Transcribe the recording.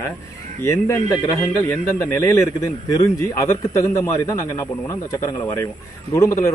எந்தெந்த கிரகங்கள் எந்தெந்த நிலையில இருக்குதுன்னு தெரிஞ்சு அதற்கு தகுந்த மாதிரி தான் நாங்கள் என்ன பண்ணுவோம்னா அந்த சக்கரங்களை வரைவோம். குடும்பத்தில்.